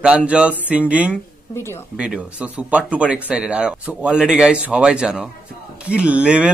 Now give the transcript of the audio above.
Pranjal singing video. So super duper excited. R so already guys সবাই জানো কি level.